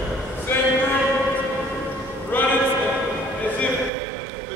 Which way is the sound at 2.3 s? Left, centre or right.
Left.